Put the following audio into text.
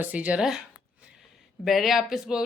Procedure. ಬೇರೆ ಆಫೀಸ್ಗೆ.